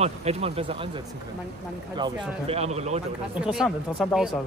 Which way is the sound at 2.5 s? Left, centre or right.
Centre.